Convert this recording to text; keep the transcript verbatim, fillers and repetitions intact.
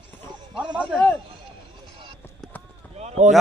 मार दे मार दे।